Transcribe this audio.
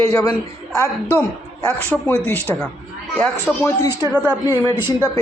পেয়ে যাবেন একদম 135 টাকা। 135 টাকাতে আপনি এই মেডিসিনটা।